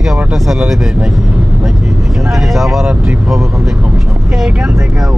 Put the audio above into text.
আবার একটা স্যালারি দেয় নাকি? নাকি এখান থেকে যাবার আর ট্রিপ হবে ওখান থেকে কমিশন? এখান থেকে।